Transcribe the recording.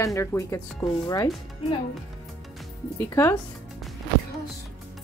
Standard week at school, right? No. Because? Because.